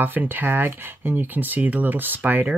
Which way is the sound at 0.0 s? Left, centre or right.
Right.